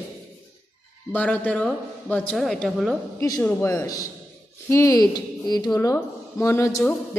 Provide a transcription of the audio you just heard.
12-13 বছর, এটা হলো কিশোর বয়স। হিট, হিট হলো মনোযোগ।